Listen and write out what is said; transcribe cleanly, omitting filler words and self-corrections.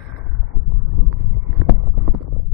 (no speech)